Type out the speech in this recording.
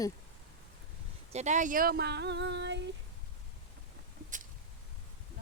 จะได้เยอะไหม